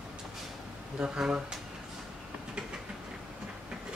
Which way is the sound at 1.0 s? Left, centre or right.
Centre.